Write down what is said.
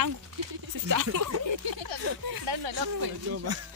Sister yangu. Ndani.